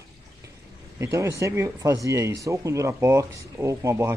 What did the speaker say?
Então eu sempre fazia isso, ou com Durepox ou com a borracha.